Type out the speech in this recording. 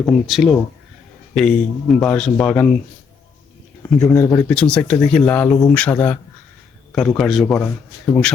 এরকম ছিল এই বাগান জমিদার বাড়ির পেছন সাইডটা দেখি লাল এবং সাদা কারুকার্য করা এবং।